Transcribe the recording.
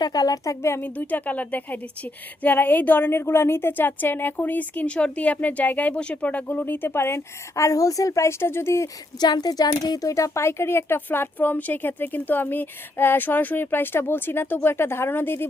Colour থাকবে, আমি দুইটা কালার দেখাই দিচ্ছি। যারা এই ধরনেরগুলো নিতে চাচ্ছেন এখনই স্ক্রিনশট দিয়ে আপনার জায়গায় বসে প্রোডাক্টগুলো নিতে পারেন। আর হোলসেল প্রাইসটা যদি জানতে চান, যেহেতু এটা পাইকারি একটা প্ল্যাটফর্ম, সেই ক্ষেত্রে কিন্তু আমি সরাসরি প্রাইসটা বলছি না, তবু একটা ধারণা দিয়ে দিব।